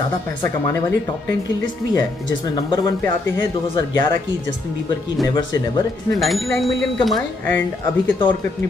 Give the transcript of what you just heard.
ज्यादा पैसा कमाने वाली टॉप 10 की लिस्ट भी है, जिसमें नंबर 1 पे आते हैं 2011 की जस्टिन बीबर की never say never. इसने 99 मिलियन कमाए एंड अभी के तौर पे अपनी।